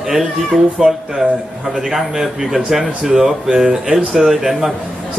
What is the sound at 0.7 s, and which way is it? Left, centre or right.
A man's voice, centre.